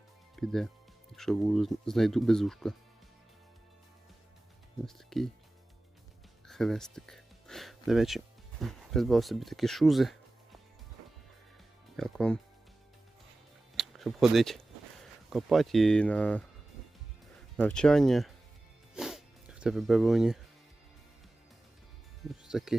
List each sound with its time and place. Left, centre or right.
0.3 s speech: centre
5.1 s speech: centre
6.5 s speech: centre
11.9 s speech: centre
13.7 s speech: centre
17.6 s speech: centre
18.9 s zipper: centre
22.3 s speech: centre